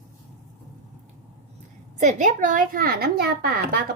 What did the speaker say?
เสร็จเรียบร้อยค่ะ น้ำยาป่าปลากระ